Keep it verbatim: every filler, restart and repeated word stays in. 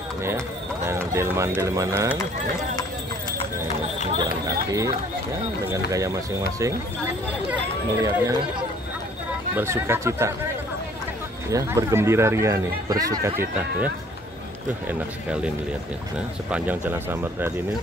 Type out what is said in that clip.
Ini ya, dan delman-delmanan ya. Ini jalan kaki ya dengan gaya masing-masing, melihatnya bersuka cita ya, bergembira ria nih, bersuka cita ya. Tuh enak sekali melihatnya. Nah, sepanjang Jalan Slamet Riyadi ini.